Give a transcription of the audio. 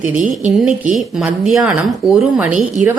திதி இன்னைக்கு மத்தியானம் 1 மணி.